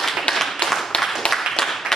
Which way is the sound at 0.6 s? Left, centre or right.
Centre.